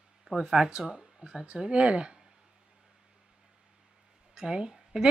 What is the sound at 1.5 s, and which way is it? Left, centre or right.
Speech, right.